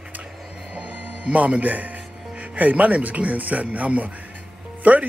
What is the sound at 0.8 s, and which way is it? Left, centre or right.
Music, right.